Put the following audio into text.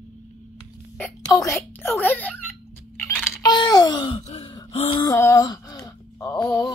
Okay. Oh. Oh.